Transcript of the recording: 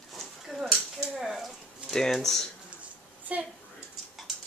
Good girl. Dance. Sit.